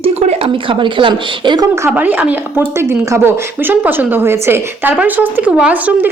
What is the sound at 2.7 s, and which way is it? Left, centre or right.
A woman's voice, right.